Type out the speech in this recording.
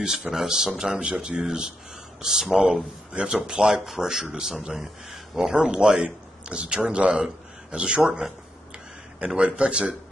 Use finesse. Sometimes you have to use a small, you have to apply pressure to something. Well, her light, as it turns out, has a short in it. And the way to fix it